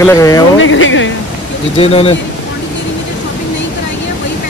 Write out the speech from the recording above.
गए हैं वो जिन्होंने।